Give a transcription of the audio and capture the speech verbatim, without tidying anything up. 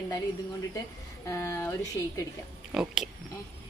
എന്തായാലും ഇതും കൊണ്ടിട്ട് ആ, ഒരു ഷേക്ക് അടിക്കാം. ഓക്കെ. ഏ.